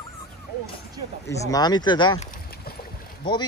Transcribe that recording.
Измамите, да. Боби.